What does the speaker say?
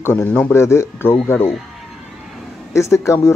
con el nombre de Rougarou. Este cambio